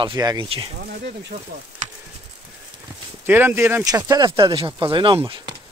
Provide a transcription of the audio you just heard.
Yəqin ki. Daha nə dedim uşaqlar? Deyirəm, kənd tərəfdədir Şahbaza, inanmır.